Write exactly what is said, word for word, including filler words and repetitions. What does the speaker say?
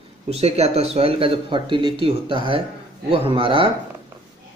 उससे क्या होता है, सॉइल का जो फर्टिलिटी होता है वो हमारा।